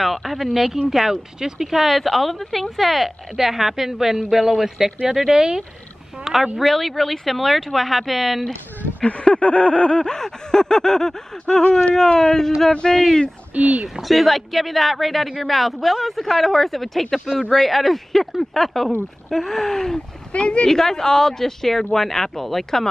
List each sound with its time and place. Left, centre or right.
0.0 s speech: centre
6.6 s speech: centre
9.0 s a sound: left
10.0 s speech: centre
13.6 s speech: right
14.0 s speech: centre
20.3 s speech: left
20.6 s speech: centre